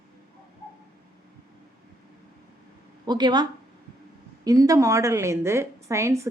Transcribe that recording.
ஓகேவா? இந்த மாடல்லேருந்து சயின்ஸுக்கு.